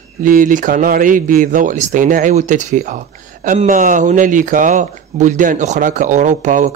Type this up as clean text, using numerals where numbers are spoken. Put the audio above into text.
للكناري بالضوء الاصطناعي والتدفئة. أما هنالك بلدان أخرى كأوروبا.